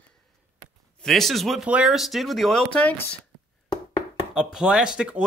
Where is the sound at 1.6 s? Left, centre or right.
Centre.